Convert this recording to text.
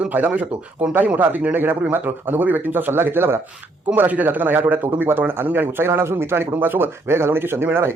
फायदा मिळू शकतो. कोणताही मोठा आर्थिक निर्णय घेण्यापूर्वी मात्र अनुभवी व्यक्तींचा सल्ला घेतलेला बरा. कुंभ राशीच्या जातकांना या आठवड्यात कौटुंबिक वातावरण आनंदी आणि उत्साही राहणार असून मित्र आणि कुटुंबासोबत वेळ घालवण्याची संधी मिळणार आहे.